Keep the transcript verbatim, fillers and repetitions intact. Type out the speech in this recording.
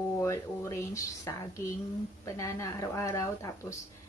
Orange, saging, banana, araw-araw. Tapos,